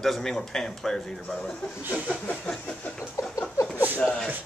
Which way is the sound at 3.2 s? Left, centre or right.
Left.